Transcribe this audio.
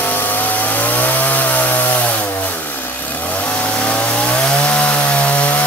(no speech)